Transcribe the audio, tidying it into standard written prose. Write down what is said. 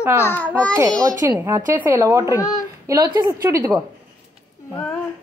Okay వచ్చింది. చేసే ఇలా వాటరింగ్ ఇలా వచ్చేసి చూడు, ఇదిగో.